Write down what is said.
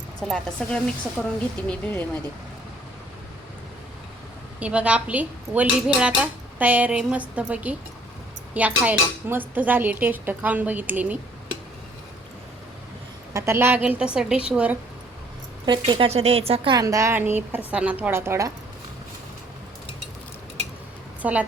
चला, आता सगळं मिक्स करून घेते मी भेळीमध्ये. हे बघा, आपली वली भेळ आता तयार आहे मस्तपैकी. या खायला, मस्त झाली टेस्ट, खाऊन बघितली मी. आता लागेल तसं डिशवर प्रत्येकाच्या द्यायचा कांदा आणि फरसाणा थोडा थोडा. चला.